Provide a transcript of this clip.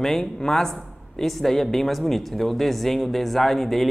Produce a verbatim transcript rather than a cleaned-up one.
Mas esse daí é bem mais bonito, entendeu? O desenho, o design dele.